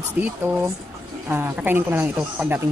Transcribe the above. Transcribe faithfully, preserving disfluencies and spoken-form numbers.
Dito. Uh, kakainin ko na lang ito pagdating.